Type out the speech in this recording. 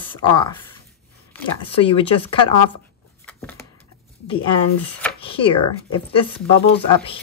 Off. Yeah, so you would just cut off the ends here. If this bubbles up